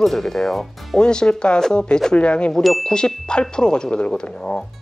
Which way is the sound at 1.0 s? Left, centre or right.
Left.